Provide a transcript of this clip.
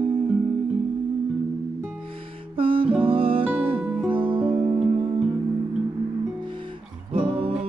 (no speech)